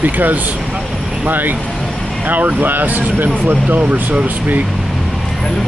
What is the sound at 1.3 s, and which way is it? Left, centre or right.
Speech, right.